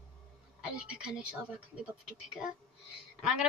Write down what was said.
I just pick any silver, I can't be bothered to pick it up. And I'm going to